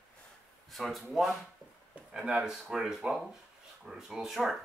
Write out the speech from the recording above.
So it's 1, and that is squared as well. Square is a little short.